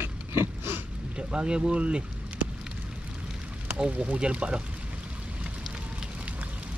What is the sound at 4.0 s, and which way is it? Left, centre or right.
Speech, right.